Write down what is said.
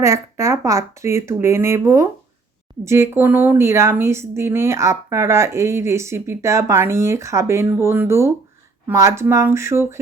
একটা পাত্রে তুলে নেব। যে কোনো নিরামিষ দিনে আপনারা এই রেসিপিটা বানিয়ে খাবেন বন্ধু। মাছ মাংস।